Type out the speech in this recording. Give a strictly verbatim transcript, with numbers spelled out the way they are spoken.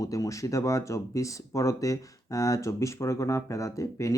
মুতে মুর্শিদাবাদ, চব্বিশ পরতে চব্বিশ পরগনা, পেদাতে পেনি।